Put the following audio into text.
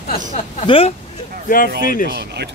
They are finished.